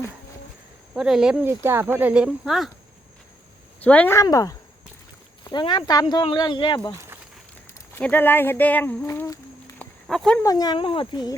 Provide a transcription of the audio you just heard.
พอได้เล็มอยู่จ้าพอได้เล็มฮะ สวยงามบ่ สวยงามตามท้องเรื่องอีกแล้วบ่ เห็ดอะไรเห็ดแดง เอาคนบ่ยางมาหอดผี